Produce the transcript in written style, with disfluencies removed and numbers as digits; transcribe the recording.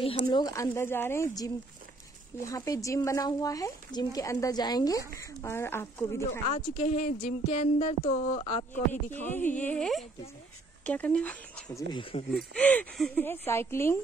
हम लोग अंदर जा रहे हैं जिम, यहाँ पे जिम बना हुआ है, जिम के अंदर जाएंगे और आपको भी दिखाएंगे। आ चुके हैं जिम के अंदर, तो आपको अभी दिखाऊंगी। ये है क्या करने वाले है, साइकिलिंग।